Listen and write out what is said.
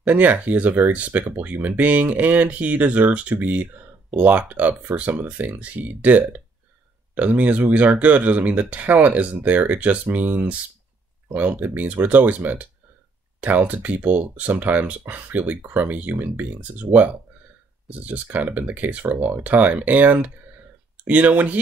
Then yeah, he is a very despicable human being, and he deserves to be locked up for some of the things he did. Doesn't mean his movies aren't good. It doesn't mean the talent isn't there. It just means, well, it means what it's always meant. Talented people sometimes are really crummy human beings as well. This has just kind of been the case for a long time. And, you know, when he